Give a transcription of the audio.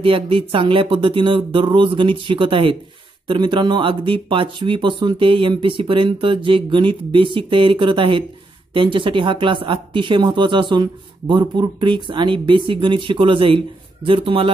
अगदी चांगल्या पद्धतीनं दररोज गणित शिकत आहेत. तर मित्रांनो, अगदी पाचवीपासून ते MPSC पर्यंत जे गणित बेसिक तयारी करत आहेत त्यांच्यासाठी हा क्लास अतिशय महत्त्वाचा असून भरपूर ट्रिक्स आणि बेसिक गणित शिकवलं जाईल. जर तुम्हाला